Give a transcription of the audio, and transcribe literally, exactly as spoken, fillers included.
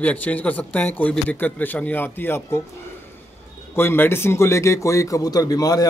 भी एक्सचेंज कर सकते हैं। कोई भी दिक्कत परेशानी आती है आपको, कोई मेडिसिन को लेके, कोई कबूतर बीमार है।